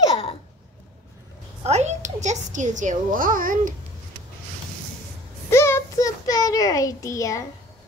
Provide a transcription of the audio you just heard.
Or you can just use your wand. That's a better idea.